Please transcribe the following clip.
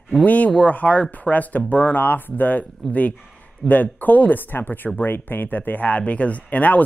We were hard pressed to burn off the coldest temperature brake paint that they had, because, and that was